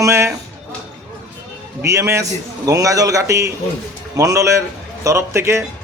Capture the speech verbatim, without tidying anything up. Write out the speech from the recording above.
BMS Gangajalghati মণ্ডলের তরফ থেকে।